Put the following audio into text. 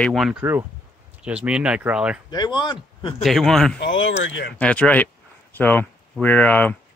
Day one crew. Just me and Nightcrawler. Day one. Day one. All over again. That's right. So we're